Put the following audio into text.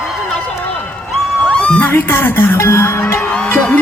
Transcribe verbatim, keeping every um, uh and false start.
날 따라 따라와. 자.